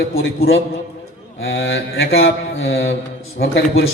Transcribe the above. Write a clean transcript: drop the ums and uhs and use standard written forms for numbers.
পরিপূরক একা সরকারি।